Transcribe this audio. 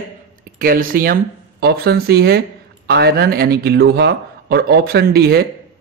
Calcium, option C है iron यानी कि लोहा, और ऑप्शन डी है।